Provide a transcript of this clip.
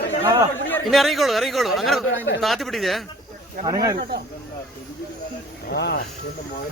ഇനി ഇറങ്ങിക്കോളൂ, ഇറങ്ങിക്കോളൂ. അങ്ങനെ താത്തി പിടിച്ചേ.